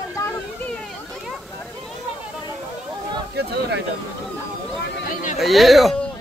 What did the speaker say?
के छ? ए।